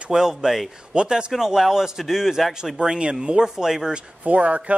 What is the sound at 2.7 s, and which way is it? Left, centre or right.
A man's voice, right.